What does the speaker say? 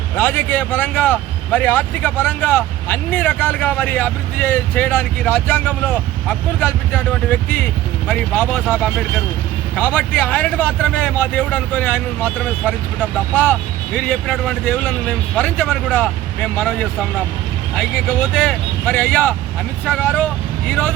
రాజకీయ పరంగా మరి ఆర్థిక పరంగా అన్ని రకాలుగా మరి అభివృద్ధి చేయడానికి రాజ్యాంగంలో హక్కులు కల్పించినటువంటి వ్యక్తి మరి బాబాసాహెబ్ అంబేద్కర్. కాబట్టి ఆయనను మాత్రమే మా దేవుడు అనుకొని ఆయనను మాత్రమే స్మరించుకుంటాం తప్ప మీరు చెప్పినటువంటి దేవుళ్ళను మేము స్మరించమని కూడా మేము మనవి చేస్తా ఉన్నాము. ఇకపోతే మరి అయ్యా అమిత్ షా గారు ఈరోజు.